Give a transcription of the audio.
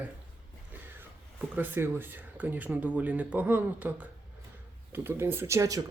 Покрасилось, звісно, доволі непогано так. Тут один сучечок.